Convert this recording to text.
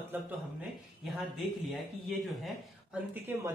मतलब तो हमने यहाँ देख लिया कि ये जो है अंत के।